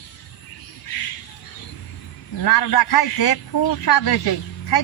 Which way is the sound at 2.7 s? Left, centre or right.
Left.